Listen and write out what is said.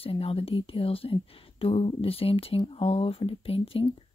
And all the details, and do the same thing all over the painting.